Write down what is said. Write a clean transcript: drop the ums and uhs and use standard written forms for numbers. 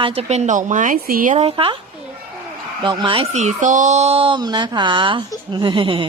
จะเป็นดอกไม้สีอะไรคะ ดอกไม้สีส้มนะคะ